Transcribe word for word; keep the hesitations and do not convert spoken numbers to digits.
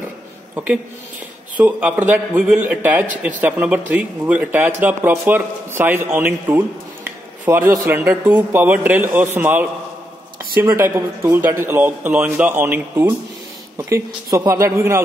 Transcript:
Okay, so after that we will attach in step number three, we will attach the proper size awning tool for your cylinder to power drill or small similar type of tool that is along, allowing the awning tool. Okay, so for that we can